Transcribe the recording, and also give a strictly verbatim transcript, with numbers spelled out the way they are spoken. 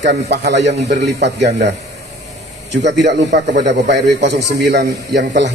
Pahala yang berlipat ganda. Juga tidak lupa kepada Bapak R W nol sembilan yang telah